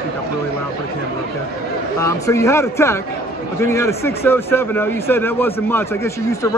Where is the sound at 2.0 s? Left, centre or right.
Centre.